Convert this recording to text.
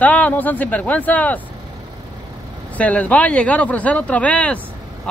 No sean sinvergüenzas. Se les va a llegar a ofrecer otra vez.